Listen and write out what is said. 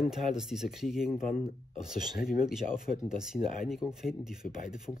Teil, dass dieser Krieg irgendwann so schnell wie möglich aufhört und dass sie eine Einigung finden, die für beide funktioniert.